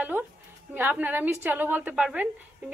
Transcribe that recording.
আলুর, আপনারা মিষ্টি আলু বলতে পারবেন।